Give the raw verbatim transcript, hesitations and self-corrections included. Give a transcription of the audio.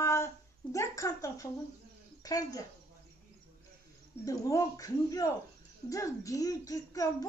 देखा तो सब फिर गया। वो खिंजो जिस जी की।